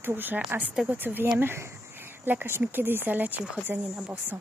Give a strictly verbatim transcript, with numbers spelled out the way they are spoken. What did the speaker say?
Turze, a z tego co wiem, lekarz mi kiedyś zalecił chodzenie na boso.